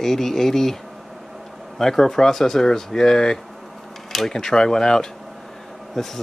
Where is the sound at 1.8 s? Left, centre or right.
Centre.